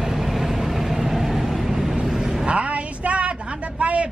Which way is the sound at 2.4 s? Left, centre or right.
Right.